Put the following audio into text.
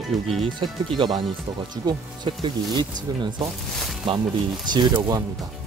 여기 쇠뜨기가 많이 있어가지고 쇠뜨기 찍으면서 마무리 지으려고 합니다.